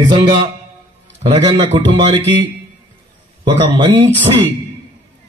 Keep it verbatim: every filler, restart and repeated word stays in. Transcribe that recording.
నిజంగా రగన్న కుటుంబానికి ఒక మంచి.